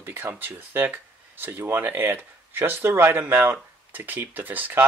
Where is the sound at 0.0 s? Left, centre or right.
Right.